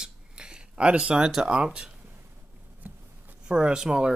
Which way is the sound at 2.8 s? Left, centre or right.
Right.